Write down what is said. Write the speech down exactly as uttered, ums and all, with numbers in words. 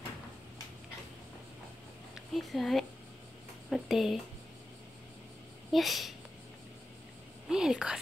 はい、座れ。待って。よし。ねえ、リコ。